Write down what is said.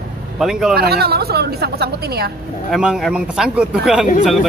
Paling kalau nanya, Karena nama lu selalu disangkut-sangkutin ya. Emang tersangkut bukan disangkut.